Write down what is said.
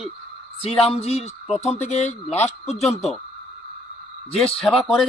শ্রীরামজির প্রথম থেকে লাস্ট পর্যন্ত যে সেবা করে।